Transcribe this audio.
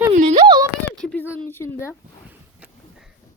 Şimdi ne olabilir ki pizzanın içinde?